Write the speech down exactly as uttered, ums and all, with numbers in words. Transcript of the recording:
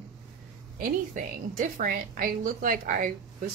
anything different. I look like I was